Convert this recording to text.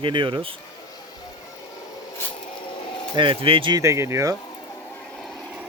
Geliyoruz. Evet, Veci de geliyor.